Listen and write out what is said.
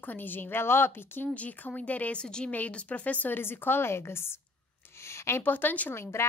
Ícones de envelope que indicam o endereço de e-mail dos professores e colegas. É importante lembrar